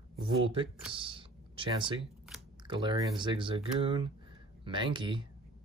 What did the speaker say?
Vulpix, Chansey, Galarian Zigzagoon, Mankey,